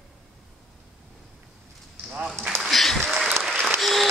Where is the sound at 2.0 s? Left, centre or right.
Centre.